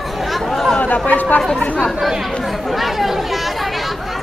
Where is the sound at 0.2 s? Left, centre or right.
Centre.